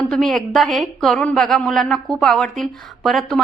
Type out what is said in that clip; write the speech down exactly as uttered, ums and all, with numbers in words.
तुम्ही एकदा हे करून बघा, मुलांना खूप आवडतील. परत तुम्हाला.